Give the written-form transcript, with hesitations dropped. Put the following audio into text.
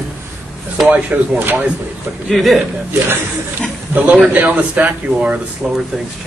So I chose more wisely, is what you're saying. You did, yeah. The lower down the stack you are, the slower things change.